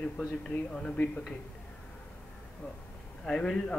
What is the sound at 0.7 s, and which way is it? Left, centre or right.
Speech, left.